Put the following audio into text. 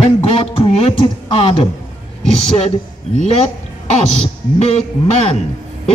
When God created Adam, he said, let us make man.